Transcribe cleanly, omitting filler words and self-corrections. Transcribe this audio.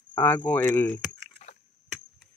Hago el